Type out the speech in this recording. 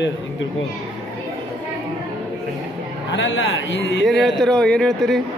ಹಿಂಗೆ ತಿಳ್ಕೊ. ಏನು ಹೇಳ್ತೀರೋ, ಏನು ಹೇಳ್ತೀರಿ?